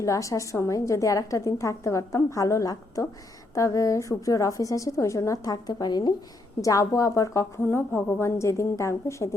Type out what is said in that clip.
আসার সময় যদি আর একটা দিন থাকতে পারতাম ভালো লাগতো, তবে সুপ্রিয়র অফিস আছে তো ওই জন্য আর থাকতে পারিনি। যাবো আবার কখনো, ভগবান যেদিন ডাকবে সেদিন।